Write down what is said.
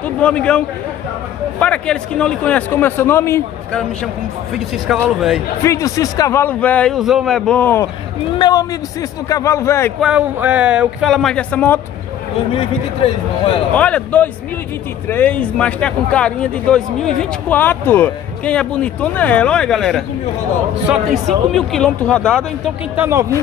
Tudo bom, amigão? Para aqueles que não lhe conhecem, como é seu nome? Os caras me chamam como Filho de Cícero Cavalo Velho. Filho de Cícero Cavalo Velho, os homens é bom. Meu amigo Cícero do Cavalo Velho, qual é o que fala mais dessa moto? 2023, irmão, ela. Olha, 2023, mas tá com carinha de 2024. Quem é bonitona é ela, olha, galera. 5 mil rodados. Só tem 5 mil quilômetros rodados, então quem tá novinho.